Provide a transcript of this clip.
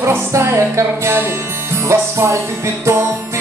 Врастая корнями в асфальт и бетон. Ты.